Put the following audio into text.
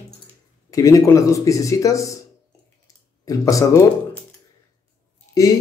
Que viene con las dos piececitas, el pasador y